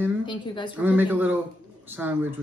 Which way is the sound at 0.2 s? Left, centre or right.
Centre.